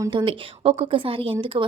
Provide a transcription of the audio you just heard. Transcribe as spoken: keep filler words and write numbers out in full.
ఉంటుంది. ఒక్కొక్కసారి ఎందుకు.